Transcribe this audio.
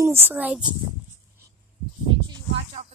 Its legs. Make sure you watch out for.